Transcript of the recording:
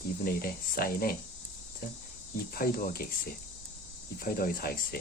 2분의 1에 사인에 2파이 더하기 x, 2파이 더하기 4x.